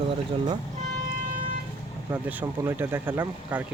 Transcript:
করার জন্য আপনাদের সম্পূর্ণ এটা দেখালাম। কার।